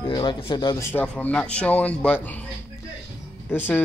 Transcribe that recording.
Yeah, like I said, the other stuff I'm not showing, but this